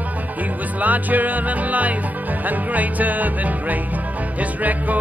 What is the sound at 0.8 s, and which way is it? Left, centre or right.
Music, right.